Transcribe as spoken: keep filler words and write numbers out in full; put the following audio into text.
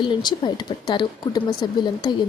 నుంచి బయటపడతారు. కుటుంబ సభ్యులంతా.